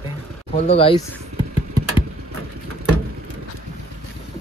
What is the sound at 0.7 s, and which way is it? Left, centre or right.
Speech, centre.